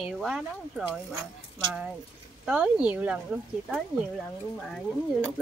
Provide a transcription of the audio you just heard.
Nhiều quá đó rồi mà tới nhiều lần luôn, chị tới nhiều lần luôn mà giống như lúc.